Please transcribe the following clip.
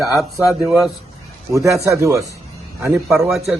आजचा दिवस, उद्याचा दिवस आणि परवाच्या.